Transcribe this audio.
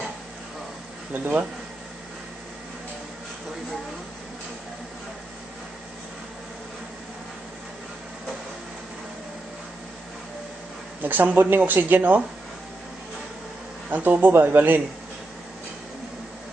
Nadua? Nagsambod ning oxygen oh. Ang tubo ba ibalhin?